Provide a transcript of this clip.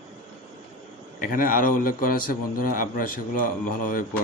এখানে আরও উল্লেখ করা আছে বন্ধুরা, আপনারা সেগুলো ভালোভাবে পড়ে।